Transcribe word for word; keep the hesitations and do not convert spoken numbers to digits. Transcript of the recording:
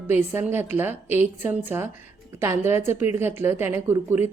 बेसन घातला, एक चमचा तांदळाचं पीठ घातलं, त्याने कुरकुरीत.